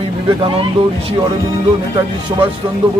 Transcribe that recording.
Vivekananda, Rishi Aurobindo, Netaji Subhash Chandra.